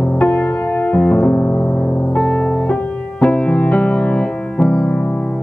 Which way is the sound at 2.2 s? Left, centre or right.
Centre.